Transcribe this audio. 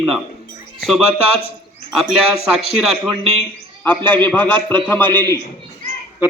सोबतच आपल्या साक्षी राठोडने आपल्या विभागात प्रथम आलेली.